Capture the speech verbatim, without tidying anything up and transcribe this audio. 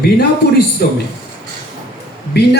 বিনা পরিশ্রমে, বিনা।